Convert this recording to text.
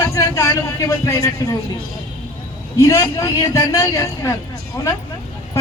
ఆయన ముఖ్యమంత్రి అయినట్టుగా ఉంది. ఈ రోజు ఈ ధర్నాలు చేస్తున్నారు, అవునా?